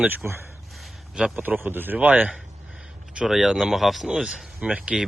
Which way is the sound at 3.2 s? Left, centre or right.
Centre.